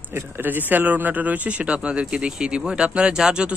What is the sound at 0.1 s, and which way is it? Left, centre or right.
Speech, right.